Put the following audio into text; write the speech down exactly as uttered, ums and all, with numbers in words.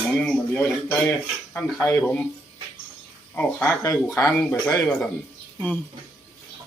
นึงมันเดียวเห็นไก่ขั้นไข่ผม เอาขาไก่กูขาหนึงไปใส่ว่าซั่น อืม